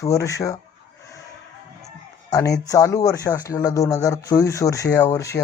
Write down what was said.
वर्ष आणि चालू वर्ष असलेला 2024 वर्ष या वर्षी.